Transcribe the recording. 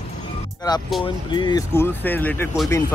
अगर आपको in pre school से रिलेटेड कोई भी।